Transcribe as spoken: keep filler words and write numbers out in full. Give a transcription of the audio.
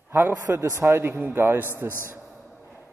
Harfe des Heiligen Geistes.